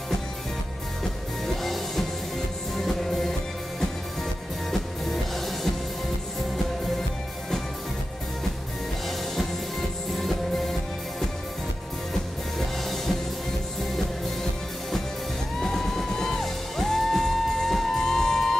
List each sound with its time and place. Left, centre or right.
1.4 s music: centre
4.6 s music: centre
9.0 s music: centre
12.5 s music: centre
15.6 s music: centre